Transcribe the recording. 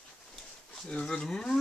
Is it?